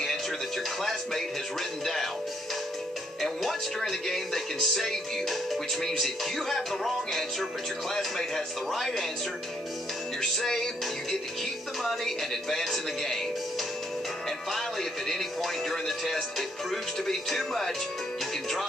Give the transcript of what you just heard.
Answer that your classmate has written down. And once during the game, they can save you, which means if you have the wrong answer, but your classmate has the right answer, you're saved, you get to keep the money and advance in the game. And finally, if at any point during the test it proves to be too much, you can drop